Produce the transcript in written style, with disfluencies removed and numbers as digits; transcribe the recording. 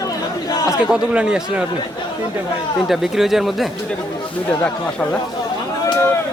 আজকে কতগুলো নিয়ে আসছিলেন আপনি? তিনটে ভাই। তিনটা বিক্রি হয়েছে এর মধ্যে? দুইটা। যাক মাশাআল্লাহ।